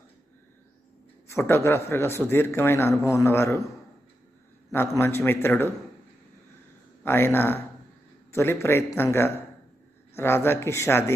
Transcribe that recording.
ఫోటోగ్రాఫర్గా సుదీర్ఘమైన అనుభవం ఉన్నవారు, నాకు మంచి మిత్రుడు. ఆయన తొలి ప్రయత్నంగా రాధాకి షాదీ.